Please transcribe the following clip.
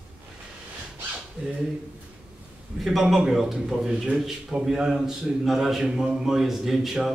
Chyba mogę o tym powiedzieć, pomijając na razie moje zdjęcia.